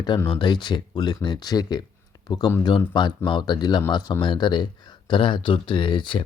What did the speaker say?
નોંધાઈ છે. ઉલ્લેખનીય છે કે ભૂકંપ ઝોન 5માં આવતા જિલ્લામાં સમયાંતરે ધરા ધ્રુજતી રહે છે.